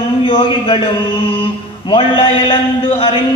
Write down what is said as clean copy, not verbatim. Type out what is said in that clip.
யோகிகளும் மொள்ள இழந்து அறி.